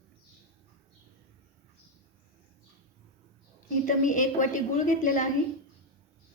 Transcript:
इथं मी 1 वाटी गूळ घेतलेला आहे.